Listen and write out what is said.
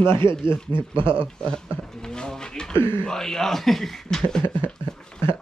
Многодетный папа.